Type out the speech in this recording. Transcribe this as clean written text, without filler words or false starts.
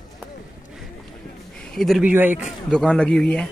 इधर भी जो है एक दुकान लगी हुई है।